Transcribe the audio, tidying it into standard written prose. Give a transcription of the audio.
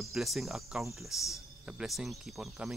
Blessings are countless. The blessing keep on coming.